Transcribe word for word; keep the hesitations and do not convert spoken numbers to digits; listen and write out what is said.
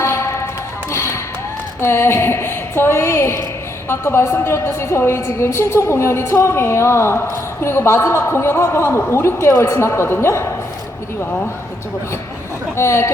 네, 저희 아까 말씀드렸듯이 저희 지금 신촌 공연이 처음이에요. 그리고 마지막 공연하고 한 오, 육 개월 지났거든요. 이리 와, 이쪽으로. 네.